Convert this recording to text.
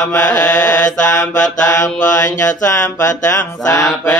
Amhehi sambhataṃ puññasampadaṃ sabbe